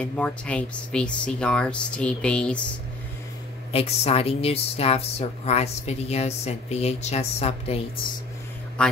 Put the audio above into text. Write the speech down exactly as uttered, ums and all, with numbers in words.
More tapes, V C Rs, T Vs, exciting new stuff, surprise videos, and V H S updates.